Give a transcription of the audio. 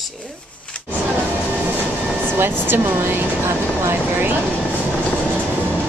It's West Des Moines Public Library.